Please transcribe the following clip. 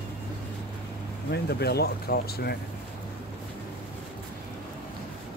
I mean, there'll be a lot of carts in it.